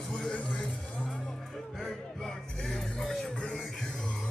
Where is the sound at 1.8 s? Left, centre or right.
Centre.